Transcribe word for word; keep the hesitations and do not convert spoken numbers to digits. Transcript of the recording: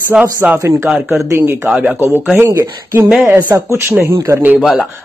साफ साफ इनकार कर देंगे काव्या को। वो कहेंगे कि मैं ऐसा कुछ नहीं करने वाला।